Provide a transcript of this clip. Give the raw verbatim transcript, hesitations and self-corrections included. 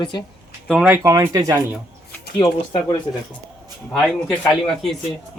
তোমরাই কমেন্টে জানিও কি অবস্থা করেছে। দেখো ভাই মুখে কালি মাখিয়েছে।